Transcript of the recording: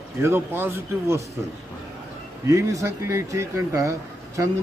ఏదో పాజిటివ్ వస్తుంది. ఏమి సర్క్యులేట్ చేయకుండా. చంద్ర.